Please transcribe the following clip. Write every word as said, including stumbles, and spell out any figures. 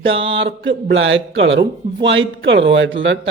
Dark black കളറും white കളറുമായിട്ടുള്ള.